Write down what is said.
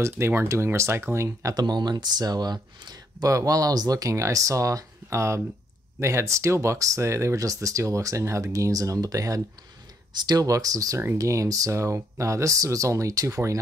They weren't doing recycling at the moment. So, but while I was looking, I saw they had steelbooks. They were just the steelbooks. They didn't have the games in them, but they had steelbooks of certain games. So this was only $2.49.